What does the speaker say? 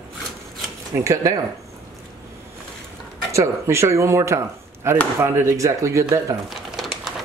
And cut down. So let me show you one more time. I didn't find it exactly good that time.